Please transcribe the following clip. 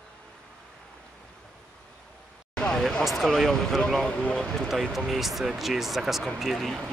Most kolejowy w Elblągu, tutaj to miejsce, gdzie jest zakaz kąpieli.